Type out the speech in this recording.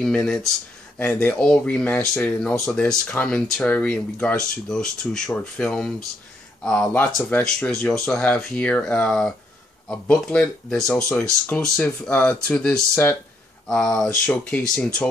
Minutes, and they all remastered, and also there's commentary in regards to those two short films. Lots of extras. You also have here a booklet that's also exclusive to this set, showcasing.